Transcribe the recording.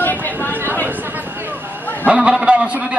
Melebar ke dalam, sudah.